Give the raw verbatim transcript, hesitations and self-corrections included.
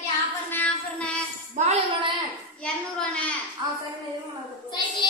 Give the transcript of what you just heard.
ஆஃபர்ண்ணே ஆஃபர்ண்ணே. பால் எவ்வளோண்ணே? இரநூறுவாண்ணே. ஆ சரிண்ணே, இருங்க. சைக்கிள்.